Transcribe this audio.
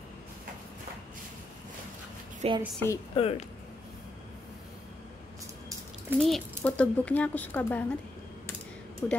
Versi Earth. Ini photobooknya aku suka banget. Udah.